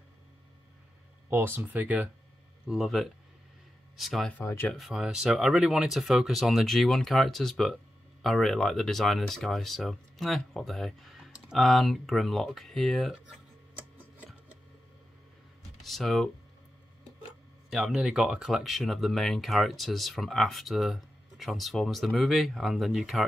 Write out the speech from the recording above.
Awesome figure, love it. Skyfire, Jetfire. So I really wanted to focus on the G1 characters, but I really like the design of this guy, so what the hey. And Grimlock here. So yeah, I've nearly got a collection of the main characters from after Transformers the movie and the new characters.